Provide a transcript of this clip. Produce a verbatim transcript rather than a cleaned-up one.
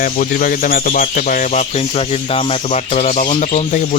বদ্রি পাখির দাম এত বাড়তে পারে বা ফ্রেঞ্চ পাখির দাম এত বাড়তে পারে। বাবনদা প্রথম থেকে।